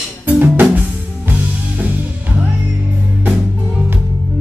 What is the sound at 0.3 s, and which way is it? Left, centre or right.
Music, right.